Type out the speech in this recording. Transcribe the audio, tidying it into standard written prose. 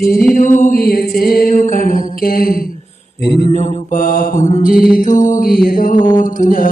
ചിരി തൂകിയ ചേലു കണക്കെ എന്നുപ്പ പുഞ്ചിരി തൂകിയതോർത്തു.